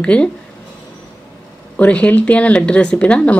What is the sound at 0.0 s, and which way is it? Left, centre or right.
Speech, centre.